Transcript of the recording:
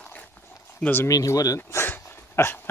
Doesn't mean he wouldn't.